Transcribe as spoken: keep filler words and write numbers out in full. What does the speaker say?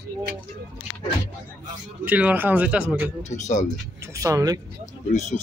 Telefon raqamingizni aytasizmi aka? To'qsonlik. To'qsonlik. Bir yuz.